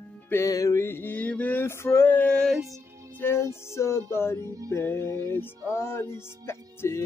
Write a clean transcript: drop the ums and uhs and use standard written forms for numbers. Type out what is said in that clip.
Barely even friends, then somebody bends unexpected.